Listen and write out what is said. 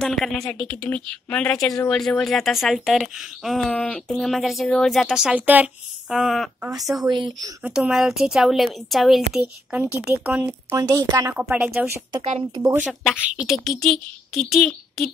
करण्यासाठी की तुम्ही मांजराच्या जवळ जवळ जात असाल तर, तुम्ही मांजराच्या जवळ जात असाल तर असं होईल, तुम्हाला ते चावेल ते, कारण की ते कोणत्याही कानाकोपऱ्यात जाऊ शकतं. कारण की बघू शकता इथे किती किती किती.